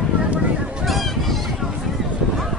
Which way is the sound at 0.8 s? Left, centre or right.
Centre.